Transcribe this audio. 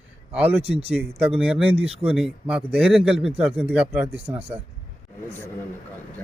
ఆలోచించి తగు నిర్ణయం తీసుకొని మాకు ధైర్యం కల్పించాల్సిందిగా ప్రార్థిస్తున్నాను సార్. జగనన్న.